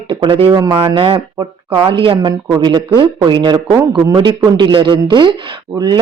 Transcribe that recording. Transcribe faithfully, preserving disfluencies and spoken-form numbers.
குலதெய்வமான பொற்காளியம்மன் கோவிலுக்கு போயின்னு இருக்கோம். கும்மிடிப்பூண்டிலிருந்து உள்ள.